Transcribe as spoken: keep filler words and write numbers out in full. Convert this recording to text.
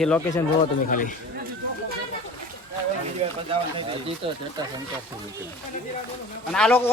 Location જોવો તમે ખાલી. અને આ લોકો.